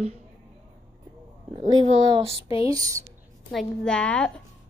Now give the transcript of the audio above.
Leave a little space like that.